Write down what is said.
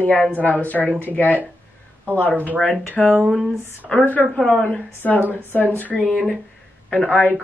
The ends, and I was starting to get a lot of red tones. I'm just gonna put on some sunscreen and eye